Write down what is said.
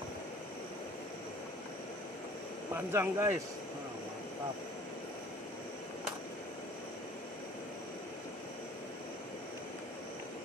Panjang, guys. Nah, mantap.